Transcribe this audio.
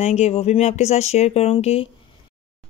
बनाएंगे वो भी मैं आपके साथ शेयर करूँगी।